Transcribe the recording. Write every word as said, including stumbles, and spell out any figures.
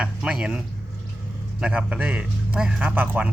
มาเห็น นะครับก็เลยไปหาปลาขอน